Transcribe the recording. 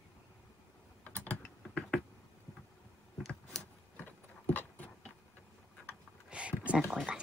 おそらくこういう感じ。